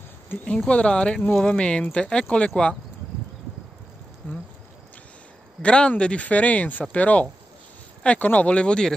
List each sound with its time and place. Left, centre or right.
0.3 s speech: left
0.7 s speech: left
5.6 s speech: left